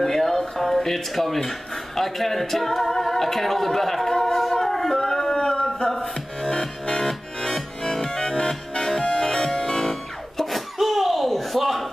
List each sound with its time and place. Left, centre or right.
0.0 s speech: centre
2.9 s singing: centre
5.3 s a sound: left
6.4 s music: centre
9.0 s music: left; by 10.5 s centre
10.5 s a sound: centre